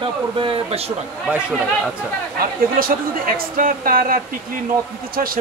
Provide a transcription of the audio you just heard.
পড়বে 2200 টাকা। 2200 টাকা, আচ্ছা। আর এগুলোর সাথে যদি এক্সট্রা টায়ার আর টিকলি নথ নিতে চায়।